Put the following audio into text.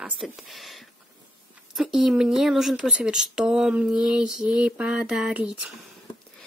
И мне нужен твой совет, что мне ей подарить.